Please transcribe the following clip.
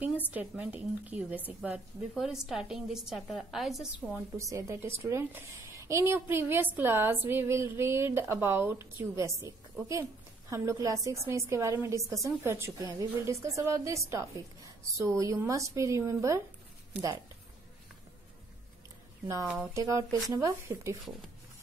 Statement in QBasic. But before starting this chapter, I just want to say that student, in your previous class we will read about QBasic. Okay, हम लोग class 6 में इसके बारे में discussion कर चुके हैं। We will discuss about this topic, so you must be remember that. Now take out page number 54.